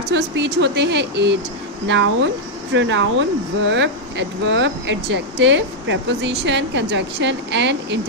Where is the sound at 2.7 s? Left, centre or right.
Right.